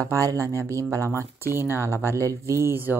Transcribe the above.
Lavare la mia bimba la mattina, lavarle il viso.